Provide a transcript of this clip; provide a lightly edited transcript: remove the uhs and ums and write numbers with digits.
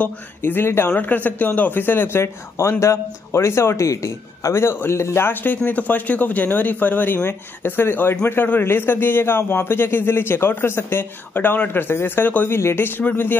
Easily download कर सकते हो on the official website on the Odisha OTET। अभी तो लास्ट वीक नहीं तो first week of जनवरी फरवरी में इसका एडमिट कार्ड को रिलीज कर दिया जाएगा। आप वहाँ पे जाके इजीली चेकआउट कर सकते हैं और डाउनलोड कर सकते हैं। इसका जो कोई भी लेटेस्ट अपडेट मिलती है।